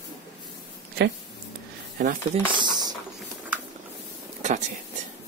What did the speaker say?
Okay, and after this, cut it.